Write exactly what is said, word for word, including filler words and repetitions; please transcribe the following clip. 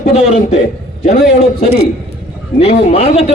ದವರಂತೆ ಜನ ಹೇಳೋದು ಸರಿ. ನೀವು ಮಾದಕ.